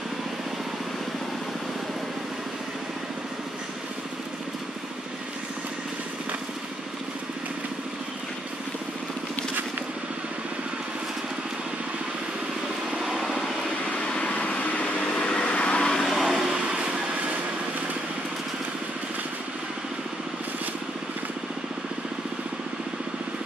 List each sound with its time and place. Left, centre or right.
12.9 s vehicle: centre
14.0 s vehicle: left
16.1 s vacuum cleaner: centre